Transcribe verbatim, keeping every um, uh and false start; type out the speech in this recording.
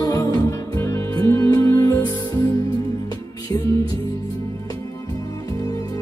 눈물로 쓴 편지는.